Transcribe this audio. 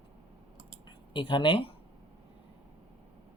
এখানে।